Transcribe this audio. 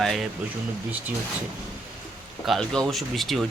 বাইরে প্রচণ্ড বৃষ্টি হচ্ছে, কালকে অবশ্য বৃষ্টি হচ্ছে।